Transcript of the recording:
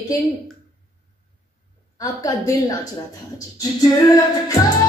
लेकिन आपका दिल नाच रहा था आज।